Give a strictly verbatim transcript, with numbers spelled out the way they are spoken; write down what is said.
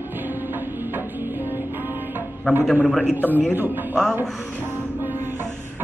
Rambut yang bener-bener hitam gini tuh, wow.